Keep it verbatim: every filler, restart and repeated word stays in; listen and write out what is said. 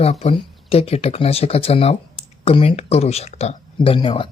आपण त्या कीटकनाशकाचं नाव कमेंट करू शकता. धन्यवाद.